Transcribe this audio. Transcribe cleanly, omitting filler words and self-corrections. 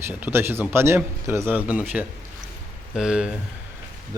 Tutaj siedzą panie, które zaraz będą się.